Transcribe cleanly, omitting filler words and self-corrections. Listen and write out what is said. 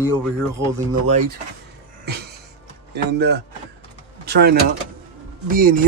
Over here holding the light and trying to be in here.